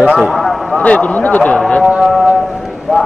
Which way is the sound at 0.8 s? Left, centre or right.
Left.